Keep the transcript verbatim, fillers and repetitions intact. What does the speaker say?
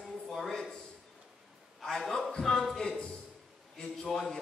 For it. I don't count it a joy.